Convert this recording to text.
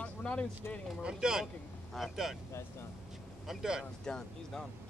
We're not even skating anymore. I'm done. I'm done. Guy's done. I'm done. He's done. He's done.